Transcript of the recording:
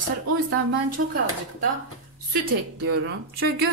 O yüzden ben çok azıcık da süt ekliyorum. Şöyle.